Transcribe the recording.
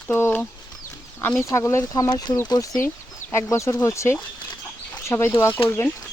তো আমি ছাগলের খামার শুরু করছি, 1 বছর হচ্ছে, সবাই দোয়া করবেন।